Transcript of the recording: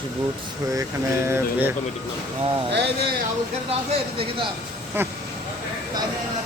Goods হয়ে এখানে বের। হ্যাঁ। এই যে আবুল খান আছে, এটা দেখি না।